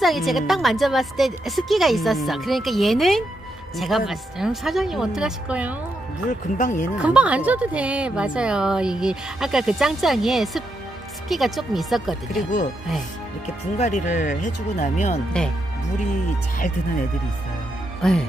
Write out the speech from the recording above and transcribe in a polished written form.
제가 딱 만져봤을 때 습기가 있었어. 그러니까 얘는 제가 봤을 때 사장님 어떡하실 거예요? 물 금방 얘는 금방 안 줘도 돼. 맞아요. 이게 아까 그 짱짱이에 습기가 조금 있었거든요. 그리고 네. 이렇게 분갈이를 해주고 나면 네. 물이 잘 드는 애들이 있어요. 네.